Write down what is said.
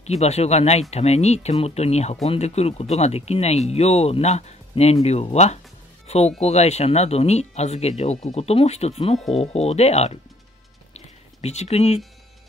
き場所がないために手元に運んでくることができないような燃料は、倉庫会社などに預けておくことも一つの方法である。備蓄に